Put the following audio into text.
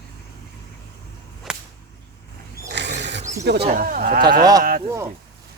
힘 빼고 쳐요. 좋다, 좋아. 아,